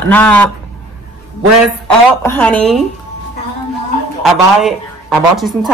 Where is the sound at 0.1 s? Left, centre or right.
Centre.